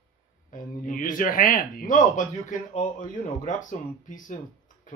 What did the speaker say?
And you use your hand. Even. No, but you can, you know, grab some piece of